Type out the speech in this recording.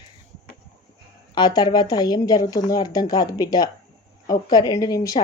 ఆ తర్వాత ఏం జరుగుతుందో అర్థం కాదు బిడ్డ. ఒక్క 2 నిమిషాలు.